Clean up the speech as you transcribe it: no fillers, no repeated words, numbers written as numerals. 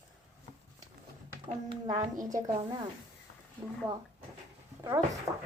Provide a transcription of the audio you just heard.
난 이제 그러면 뭐 떨어졌어.